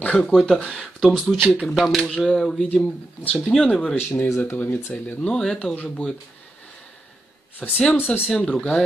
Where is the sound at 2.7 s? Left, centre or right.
Left.